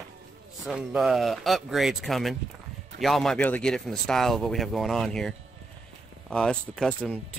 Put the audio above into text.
Some upgrades coming. Y'all might be able to get it from the style of what we have going on here. This is the custom